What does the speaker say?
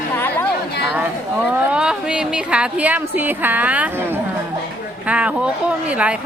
โอ้มีขาเทียมสี่ขา ห้าหกโอ้มีหลาย